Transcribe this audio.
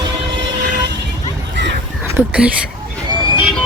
അപ്പൊ ഗൈസ്.